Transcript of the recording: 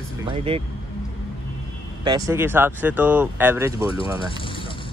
भाई देख, पैसे के हिसाब से तो एवरेज बोलूँगा मैं।